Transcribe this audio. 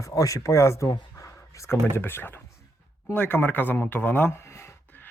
W osi pojazdu. Wszystko będzie bez śladu. No i kamerka zamontowana.